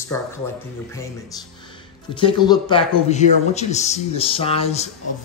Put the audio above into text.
Start collecting your payments. If we take a look back over here, I want you to see the size of